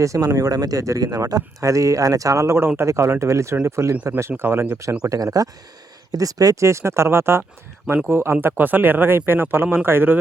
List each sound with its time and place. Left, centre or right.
0.0 s speech: right
0.4 s speech: right
2.6 s speech: right
5.0 s speech: right